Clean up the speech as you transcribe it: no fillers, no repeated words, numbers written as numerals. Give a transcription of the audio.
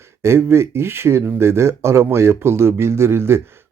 Ev ve iş yerinde de arama yapıldığı bildirildi.